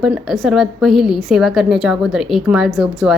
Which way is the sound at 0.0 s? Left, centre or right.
Centre.